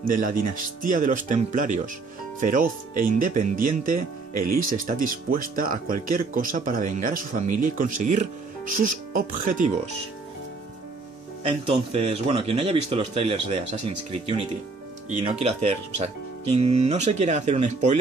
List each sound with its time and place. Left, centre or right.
0.0 s speech: right
11.4 s a man's voice: right
15.0 s a man's voice: right